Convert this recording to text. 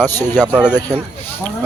এই যে আপনারা দেখেন।